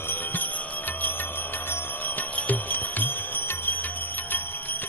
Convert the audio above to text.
(no speech)